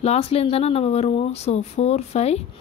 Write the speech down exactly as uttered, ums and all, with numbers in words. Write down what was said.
லாஸ்ட்லேருந்து தானே நம்ம வருவோம். So four five.